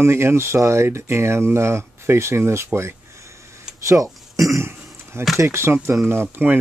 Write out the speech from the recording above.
On the inside and facing this way. So I take something pointed.